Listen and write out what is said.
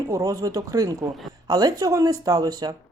У розвиток ринку. Але цього не сталося.